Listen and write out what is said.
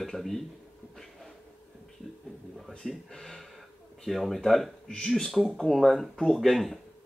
La bille, qui est en métal, jusqu'au Kongman pour gagner.